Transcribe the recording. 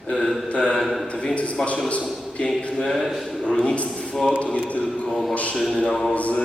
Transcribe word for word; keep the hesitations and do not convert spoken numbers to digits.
Te, te wieńce, zobaczcie, one są piękne. Rolnictwo to nie tylko maszyny, nawozy.